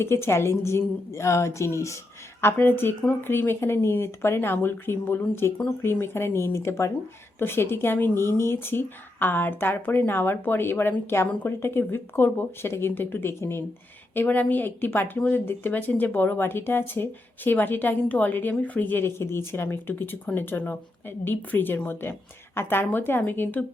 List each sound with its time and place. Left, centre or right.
0.0 s a woman's voice: left
2.4 s a woman's voice: left
14.3 s speech: left